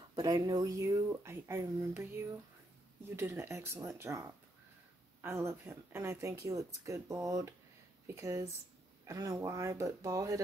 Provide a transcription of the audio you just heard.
But I know you, I remember you. You did an excellent job. I love him. And I think he looks good bald because I don't know why, but bald head.